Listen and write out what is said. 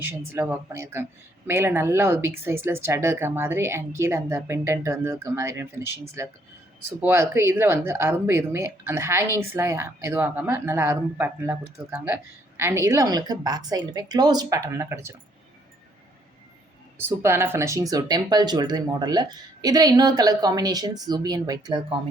ஃபினிஷிங்ஸில் work பண்ணியிருக்காங்க. மேலே நல்லா ஒரு பிக் சைஸில் ஸ்டட் இருக்க மாதிரி அண்ட் கீழே அந்த பெண்டன்ட் வந்து இருக்க மாதிரியான ஃபினிஷிங்ஸில் இருக்குது. சூப்பராக இருக்குது. இதில் வந்து அரும்பு எதுவுமே அந்த ஹேங்கிங்ஸ்லாம் எதுவும் ஆகாமல் நல்லா அரும்பு பேட்டர்ன்லாம் கொடுத்துருக்காங்க. அண்ட் இதில் உங்களுக்கு பேக் சைடில் போய் க்ளோஸ்ட் பேட்டர்ன்லாம் கிடச்சிரும். சூப்பரான finishing. So temple jewellery மாடலில் இதில் இன்னொரு colour combinations ruby and white colour.